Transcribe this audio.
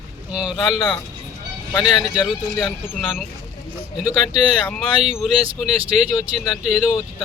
రాళ్ళ పని అని జరుగుతుంది అనుకుంటున్నాను. ఎందుకంటే అమ్మాయి ఉరేసుకునే స్టేజ్ వచ్చిందంటే ఏదో.